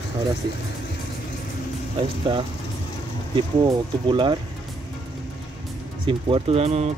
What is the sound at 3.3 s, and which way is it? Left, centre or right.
Speech, centre.